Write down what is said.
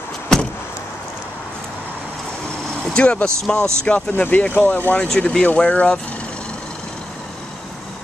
I do have a small scuff in the vehicle I wanted you to be aware of.